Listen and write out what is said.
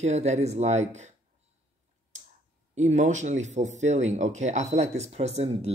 Here that is like emotionally fulfilling, okay? I feel like this person